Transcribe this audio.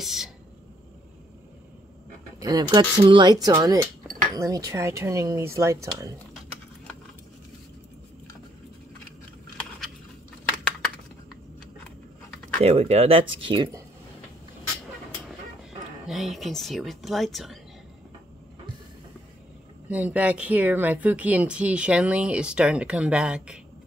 And I've got some lights on it. Let me try turning these lights on. There we go. That's cute. Now you can see it with the lights on. And then back here, my Fukien tea Shenli is starting to come back.